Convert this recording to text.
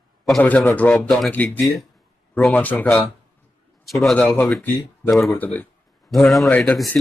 পাশাপাশি আমরা ড্রপ ডাউনে ক্লিক দিয়ে রোমান সংখ্যা, ছোট হাতের আলফাবেট কি ব্যবহার করতে পারি। ধরেন আমরা এটাকে।